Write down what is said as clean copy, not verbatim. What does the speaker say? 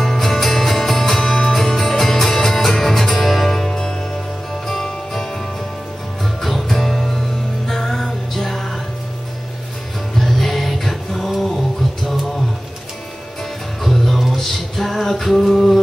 こんなんじゃ誰かのこと殺したく。